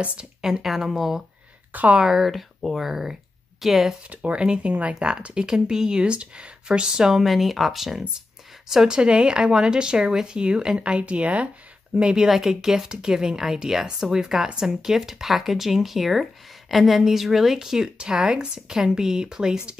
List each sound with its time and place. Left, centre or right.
0.0 s a woman's voice: centre
0.4 s speech: centre
1.7 s speech: right
2.0 s speech: centre
4.1 s speech: right
12.3 s speech: centre